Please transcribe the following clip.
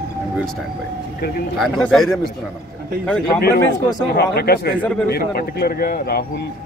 And will stand by. ఆయనకు ధైర్యం ఇస్తున్నాను అంతే. కాంప్రమైజ్ కోసం రాహుల్ ప్రకాష్ రెడ్డి, మీరు పర్టికులర్ గా రాహుల్.